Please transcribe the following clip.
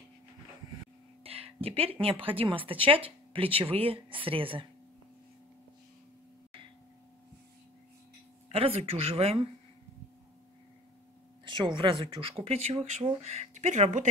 Теперь необходимо стачать плечевые срезы. Разутюживаем шов в разутюжку плечевых швов. Теперь работаем.